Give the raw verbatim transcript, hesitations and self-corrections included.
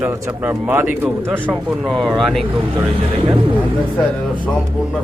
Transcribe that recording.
এটা হচ্ছে আপনার মাদি কবুতর, সম্পূর্ণ রানিং কবুতর, এই যে দেখেন। দেখছেন, এটা সম্পূর্ণ।